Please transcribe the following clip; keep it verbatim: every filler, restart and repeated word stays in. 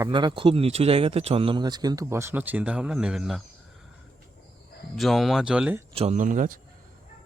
আপনারা খুব নিচু জায়গাতে চন্দন গাছ কিন্তু বসানোর চিন্তাভাবনা নেবেন না। জমা জলে চন্দন গাছ।